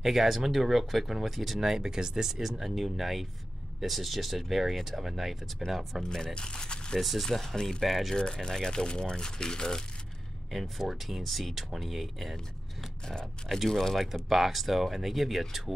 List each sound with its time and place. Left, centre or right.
0.0 s speech: centre
6.0 s speech: centre
7.0 s speech: centre
7.2 s speech: centre
7.8 s speech: centre
8.2 s speech: centre
10.5 s speech: centre
13.0 s speech: centre
14.3 s speech: centre